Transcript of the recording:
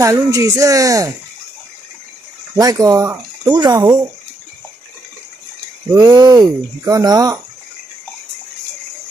Lại luôn gì xe lại có tú ra hủ. Ừ, con nó.